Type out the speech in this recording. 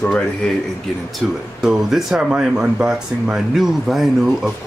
Go right ahead and get into it. So this time I am unboxing my new vinyl of